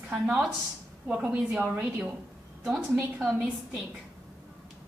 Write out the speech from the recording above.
Cannot work with your radio. Don't make a mistake.